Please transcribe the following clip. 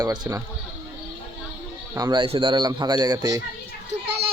পারছি না। আমরা এসে দাঁড়ালাম ফাঁকা জায়গাতে।